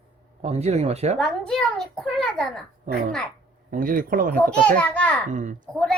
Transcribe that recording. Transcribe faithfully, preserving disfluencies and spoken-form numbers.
왕지렁이 맛이야? 왕지렁이 콜라잖아. 어. 그 맛. 왕지렁이 콜라 맛이랑 똑같아? 거기에다가 음. 고래.